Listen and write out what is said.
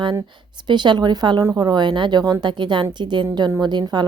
Special করি পালন করা অয় না, যখন থাকি জানছি যে জন্মদিন পালন।